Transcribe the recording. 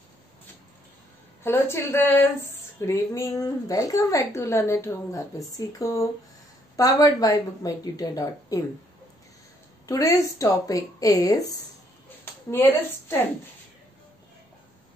Hello children, good evening. Welcome back to Learn at Home, Ghar Par Seekho, powered by bookmytutor.in. Today's topic is nearest tenth.